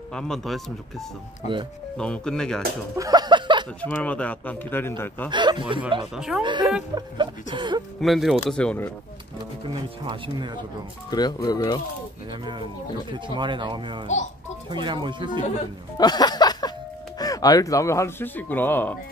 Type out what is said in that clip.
한 번 더 했으면 좋겠어. 왜? 너무 끝내기 아쉬워. 주말마다 약간 기다린달까? 월말마다. 미쳤어. 홍랜드님 어떠세요 오늘? 이렇게 끝내기 참 아쉽네요, 저도. 그래요? 왜요? 왜냐면 이렇게 주말에 나오면 평일에 한번 쉴 수 있거든요. 아, 이렇게 나오면 하루 쉴 수 있구나.